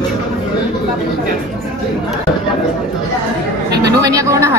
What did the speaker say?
El menú venía con unas